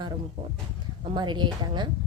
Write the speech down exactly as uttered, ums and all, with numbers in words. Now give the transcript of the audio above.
ஆரம்பிப்போம். அம்மா ரெடி ஆகிட்டாங்க.